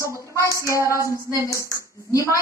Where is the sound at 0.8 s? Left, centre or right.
Right.